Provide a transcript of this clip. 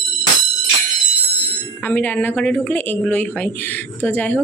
আমি রান্নাঘরে ঢুকলে এগুলোই হয়। তো যাই হোক।